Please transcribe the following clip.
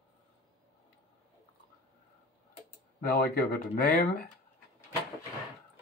Now I give it a name.